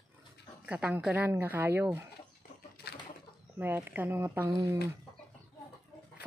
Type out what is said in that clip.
Katangkenan nga kayo. Mayat kano nga pang.